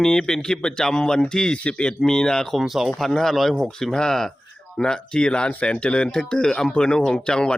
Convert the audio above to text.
นี้เป็นคลิปประจำวันที่ 11 มีนาคม 2565 ณ ที่ร้านแสนเจริญแทรกเตอร์อำเภอหนองหงส์จังหวัด